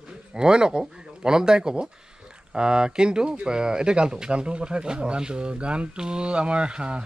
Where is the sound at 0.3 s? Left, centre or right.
Right.